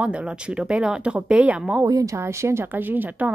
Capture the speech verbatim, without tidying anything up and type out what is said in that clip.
Đỡ là chữ đó bé lo cho họ bé giả máu hiện trả xuyên trả cái gì trả.